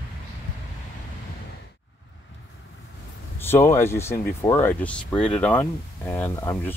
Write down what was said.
So as you've seen before, I just sprayed it on, and I'm just